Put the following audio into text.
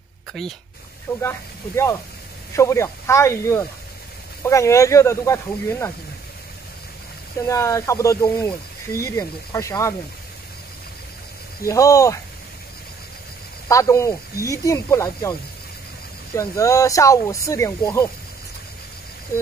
可以，收竿不钓了，受不了，太热了，我感觉热的都快头晕了。现在差不多中午了，11点多，快12点了。以后大中午一定不来钓鱼，选择下午4点过后。